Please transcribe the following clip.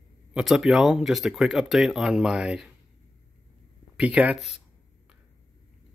What's up, y'all? Just a quick update on my PCATs.